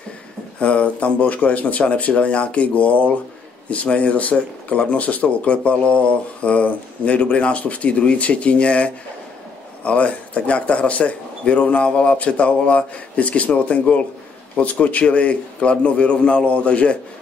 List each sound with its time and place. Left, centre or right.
0.6 s speech: left